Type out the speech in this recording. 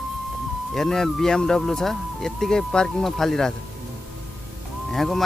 हेर्नु यहाँ BMW छ, यत्तिकै पार्किङमा फालिरहेछ। यहाँको।